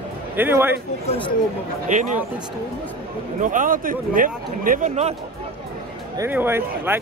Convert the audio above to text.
Anyway, Fucking Stormers, man. Anyway. Altyd Stormers. Nog altyd, never not. Anyway, like.